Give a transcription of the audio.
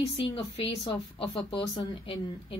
Seeing a face of a person in